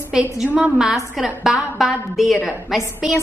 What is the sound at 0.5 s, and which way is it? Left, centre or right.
Speech, right.